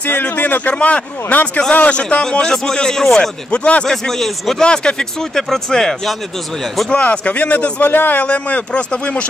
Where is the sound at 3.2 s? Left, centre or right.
Left.